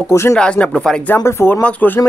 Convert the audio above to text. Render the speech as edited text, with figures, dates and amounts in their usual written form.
Question రాసినప్పుడు for example 4 marks question.